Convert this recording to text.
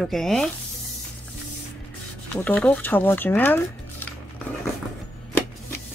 쪽에 오도록 접어주면.